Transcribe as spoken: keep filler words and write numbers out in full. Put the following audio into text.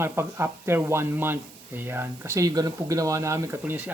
Pag after one month. Ayan. Kasi yung ganun po ginawa namin, katulad si